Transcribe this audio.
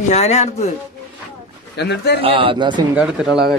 ഞാനടുത്തത് എന്നിട്ട് എന്നാ സിംഗ എടുത്തിട്ടുള്ള.